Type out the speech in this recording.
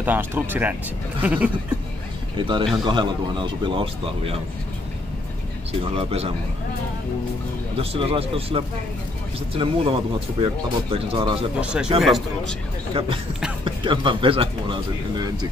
Tämä on Strutsiräntsi. Ei taida ihan 2000 supilla ostaa vielä. Siinä on hyvä pesämuna. Mutta jos sillä saisi, jos sillä pistät sinne muutama tuhat supia tavoitteeksi, niin saadaan se Jos ei yhden strutsi. Kämpän pesämuna sinne nyt.